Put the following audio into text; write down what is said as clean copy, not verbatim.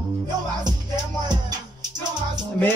Yon va sou tè mwen, yon va sou. Men.